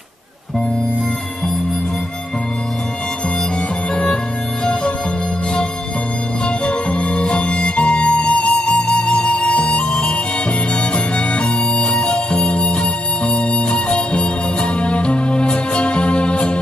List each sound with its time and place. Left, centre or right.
3.9 s music: left
6.4 s music: left
11.1 s music: left